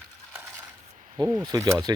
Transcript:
โอ้ สุดยอด สุด